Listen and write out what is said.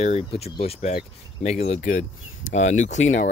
Put your bush back, make it look good. New clean out.